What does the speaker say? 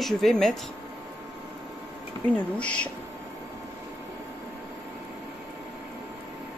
Je vais mettre une louche.